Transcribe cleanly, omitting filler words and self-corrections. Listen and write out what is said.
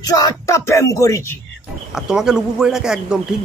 4টা প্রেম করেছি। আর তোমাকে নুপুর পরে রাখা একদম ঠিক।